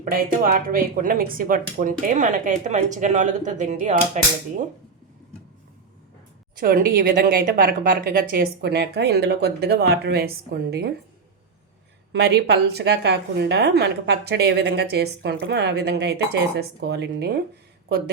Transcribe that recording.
ఇప్పుడైతే వాటర్ వేయకుండా మిక్సీ పట్టుకుంటే మనకైతే మంచిగా నలుగుతుందండి ఆకు అనేది. చూడండి, ఈ విధంగా అయితే బరక బరకగా చేసుకున్నాక ఇందులో కొద్దిగా వాటర్ వేసుకోండి. మరీ పల్చగా కాకుండా మనకు పచ్చడి ఏ విధంగా చేసుకుంటామో ఆ విధంగా అయితే చేసేసుకోవాలండి. కొద్దిగా.